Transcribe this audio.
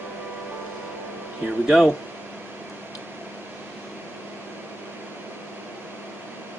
Here we go.